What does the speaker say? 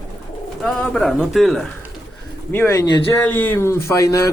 Dobra, no tyle. Miłej niedzieli, fajnego.